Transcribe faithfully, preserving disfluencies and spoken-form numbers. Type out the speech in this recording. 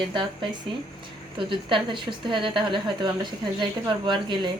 দাওয়াত পাইছি। তো যদি তাড়াতাড়ি সুস্থ হয়ে যায় তাহলে হয়তো আমরা সেখানে যাইতে পারবো আর গেলে।